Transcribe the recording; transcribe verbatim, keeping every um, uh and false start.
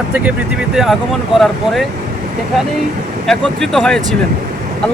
থেকে পৃথিবীতে আগমন করার পরে এখানেই একত্রিত হয়েছিলেন।